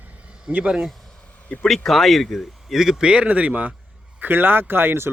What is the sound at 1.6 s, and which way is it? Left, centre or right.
Speech, centre.